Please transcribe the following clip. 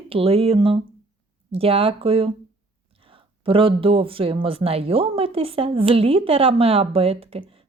Світлину. Дякую. Продовжуємо знайомитися з літерами абетки.